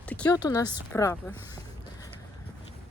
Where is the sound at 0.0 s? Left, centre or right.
Centre.